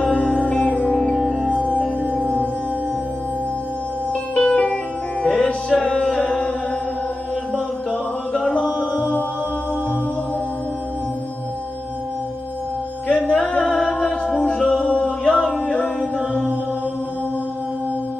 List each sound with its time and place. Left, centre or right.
0.0 s music: left
0.9 s music: centre
4.1 s music: left
7.5 s music: left
13.1 s music: centre